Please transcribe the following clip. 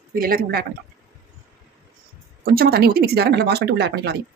இது எல்லாத்தையும் உள்ள ஆட் பண்ணிக்கலாம். கொஞ்சமாக தண்ணி ஊற்றி மிக்ஸி ஜாரை நல்லா வாஷ் பண்ணிட்டு உள்ள ஆட் பண்ணிக்கலாம். அதையும்.